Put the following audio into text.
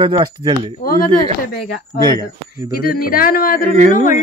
ಅಷ್ಟು ಜಲ್ದಿ ಹೋಗೋದು ಅಷ್ಟೇ ಬೇಗ. ಬೇಗ. ಇದು ನಿಧಾನವಾದ್ರೂ.